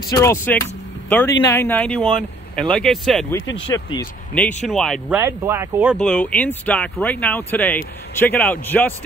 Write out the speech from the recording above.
606-3991. And like I said, we can ship these nationwide, red, black, or blue, in stock right now today. Check it out, just